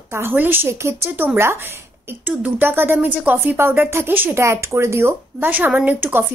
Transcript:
তাহলে সেক্ষেত্রে তোমরা একটু 2 টাকা দামি যে কফি পাউডার থাকে সেটা অ্যাড করে দিও, বা সামান্য একটু কফি।